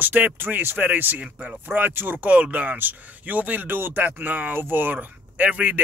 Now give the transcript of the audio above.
Step 3 is very simple. Write your goal down. You will do that now for every day.